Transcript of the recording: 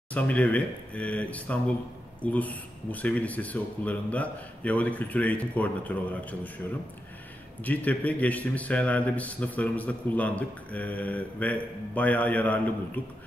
Sami Levi, İstanbul Ulus Musevi Lisesi okullarında Yahudi Kültürü Eğitim Koordinatörü olarak çalışıyorum. GTAP'i geçtiğimiz senelerde biz sınıflarımızda kullandık ve bayağı yararlı bulduk.